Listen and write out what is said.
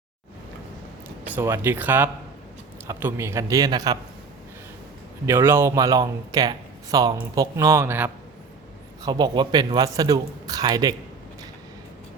สวัสดีครับ อับตุมีคันที่นะครับ เดี๋ยวเรามาลองแกะซองพกนอกนะครับ เขาบอกว่าเป็นวัสดุขายเด็ก